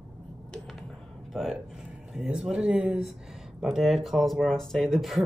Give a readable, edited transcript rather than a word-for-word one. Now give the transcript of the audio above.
But it is what it is. My dad calls where I stay the